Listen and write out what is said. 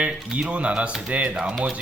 2로 나눴을 때 나머지.